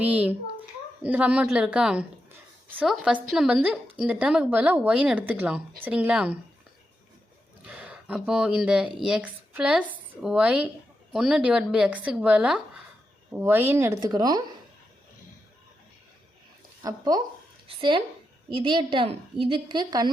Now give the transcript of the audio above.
இந்த ஃபார்மேட்டில் இருக்கா? ஸோ ஃபஸ்ட் நம்ம வந்து இந்த டேர்முக்கு பதிலாக ஒய்னு எடுத்துக்கலாம், சரிங்களா? அப்போது இந்த X plus Y ஒன்று டிவைட் பை எக்ஸுக்கு பதிலாக ஒய்ன்னு எடுத்துக்கிறோம். அப்போது சேம் இதே டேர்ம் இதுக்கு.